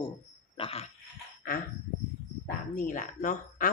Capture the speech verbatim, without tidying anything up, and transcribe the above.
นะคะ อ่ะ ตามนี้ล่ะเนาะอ่ะ